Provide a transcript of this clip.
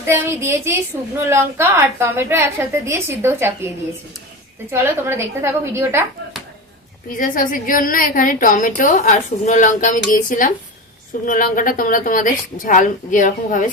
আমি দিয়েছি শুকনো লঙ্কা আর টমেটো একসাথে দিয়ে সিদ্ধ চাপিয়ে দিয়েছি। তো চলো তোমরা দেখতে থাকো ভিডিওটা। পিৎজা সসের জন্য এখানে টমেটো আর শুকনো লঙ্কা আমি দিয়েছিলাম। শুকনো লঙ্কাটা তোমরা তোমাদের ঝাল যেরকম ভাবে।